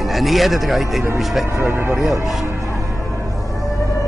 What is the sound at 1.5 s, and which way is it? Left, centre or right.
Speech, right.